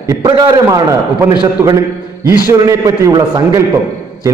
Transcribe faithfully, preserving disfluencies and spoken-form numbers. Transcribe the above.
ഇപ്രകാരമാണ് ഉപനിഷത്തുകളിൽ ഈശ്വരനെ പറ്റിയുള്ള സങ്കല്പം.